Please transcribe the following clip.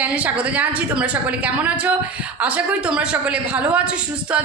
চ্যানেলে স্বাগত জানাচ্ছি। তোমরা সকলে কেমন আছো? আশা করি তোমরা সকলে ভালো আছো, সুস্থ আছো।